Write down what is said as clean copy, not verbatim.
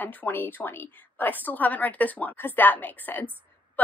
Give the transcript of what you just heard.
and 2020, but I still haven't read this one because that makes sense.